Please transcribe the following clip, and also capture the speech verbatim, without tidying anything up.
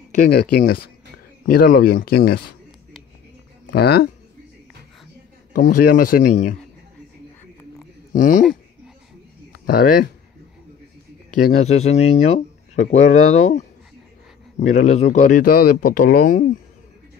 ¿Quién es? ¿Quién es? Míralo bien, ¿quién es? ¿Ah? ¿Cómo se llama ese niño? ¿Mm? A ver. ¿Quién es ese niño? Recuérdalo. Mírale su carita de potolón.